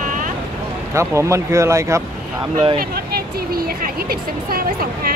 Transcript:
ครับผมมันคืออะไรครับ ถามเลย เป็นรถ AGV ค่ะที่ติดเซ็นเซอร์ไว้สองอัน